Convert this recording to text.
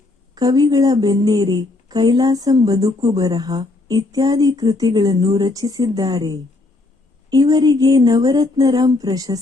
ಕವಿಗಳ ಬೆನ್ನೇರಿ, ಕೈಲಾಸಂ ಬದುಕು ಬರಹ ಇತ್ಯಾದಿ ಕೃತಿಗಳನ್ನು ರಚಿಸಿದ್ದಾರೆ. ಇವರಿಗೆ ನವರತ್ನರಾಮ್ ಪ್ರಶಸ್ತಿ.